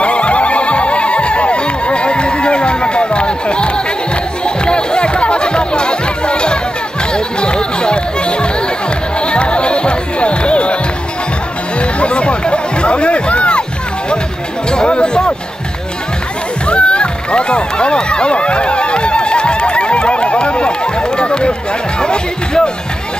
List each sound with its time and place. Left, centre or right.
0.0 s neigh: left
4.5 s music: left
11.8 s music: left
14.7 s music: left
16.6 s music: left